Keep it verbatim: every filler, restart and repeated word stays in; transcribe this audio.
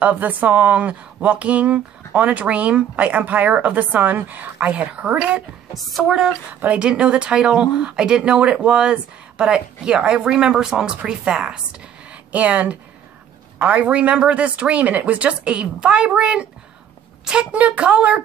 Of the song Walking on a Dream by Empire of the Sun. I had heard it, sort of, but I didn't know the title. I didn't know what it was, but I, yeah, I remember songs pretty fast. And I remember this dream, and it was just a vibrant Technicolor.